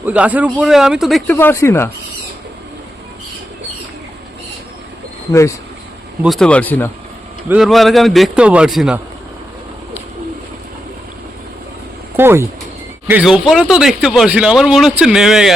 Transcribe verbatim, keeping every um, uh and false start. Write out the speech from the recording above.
ওই গাছের উপরে আমি তো দেখতে পারছি না গাইস, বুঝতে পারছি না। বেজর পায়রাকে আমি দেখতেও পারছি না। কই গাইস, ওপরে তো দেখতে পারছি না, আমার মনে হচ্ছে নেমে গেছে।